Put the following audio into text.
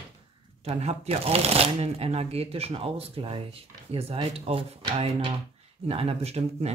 Dann habt ihr auch einen energetischen Ausgleich. Ihr seid in einer bestimmten